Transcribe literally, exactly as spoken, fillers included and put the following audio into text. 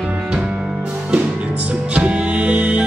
It's a